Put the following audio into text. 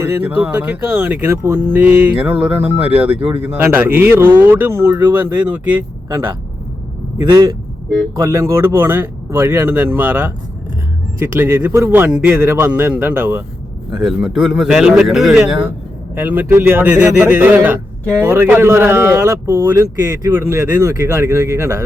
എന്തൊട്ടൊക്കെ കാണിക്കണ പൊന്നെ. ഇങ്ങനെയുള്ളവരാണ് മര്യാദയ്ക്ക് ഓടിക്കുന്ന. കണ്ട ഈ റോഡ് മുഴുവൻ ദേ നോക്കി കണ്ട, ഇത് കൊല്ലങ്കോട് പോണ വഴിയാണ് നെന്മാറ ചിറ്റിലഞ്ചേരി. ഇപ്പൊ ഒരു വണ്ടി എതിരെ വന്ന എന്താ ഉണ്ടാവുക? ഹെൽമെറ്റ് പോലും വെച്ചിട്ടില്ല. വീണ് ഹെൽമെറ്റും ഇല്ല. കഴിഞ്ഞാ ഹെൽമെറ്റും ഇല്ല. ദേ, ദേ, ദേ, ദേ, ദേ, കണ്ട. പുറകിലുള്ള ഒരാളെ പോലും കയറ്റി വിടുന്നില്ല. അതേ നോക്കി കാണിക്കണ നോക്കി കണ്ട.